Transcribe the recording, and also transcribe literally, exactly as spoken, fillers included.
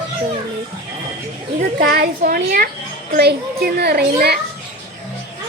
ഇത് കാലിഫോർണിയ ക്ലൈറ്റ് എന്ന് പറയുന്ന.